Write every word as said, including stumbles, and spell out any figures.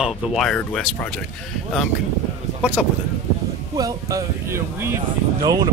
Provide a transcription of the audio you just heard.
Of the WiredWest project. Um, what's up with it? Well, uh, you know, we've known